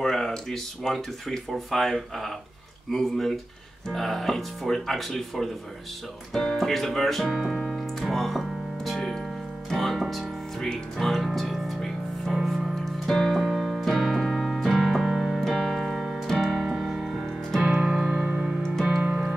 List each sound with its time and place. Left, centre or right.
0.0 s speech: centre
6.3 s piano: centre
9.7 s music: centre
10.7 s speech: centre
11.3 s music: centre
13.4 s keyboard: centre
15.4 s keyboard: centre
15.8 s keyboard: centre
16.3 s piano: centre
16.7 s music: centre
18.9 s music: right